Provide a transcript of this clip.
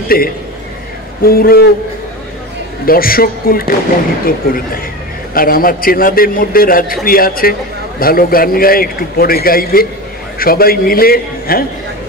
পুরো দর্শককুলকে মোহিত করে দেয়। আর আমার চেনাদের মধ্যে রাজপ্রিয়া আছে, ভালো গান গায়, একটু পরে গাইবে, সবাই মিলে। হ্যাঁ।